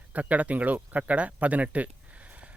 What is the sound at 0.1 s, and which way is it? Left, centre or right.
Speech, right.